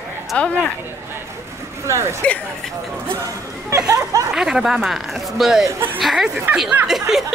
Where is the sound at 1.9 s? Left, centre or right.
Right.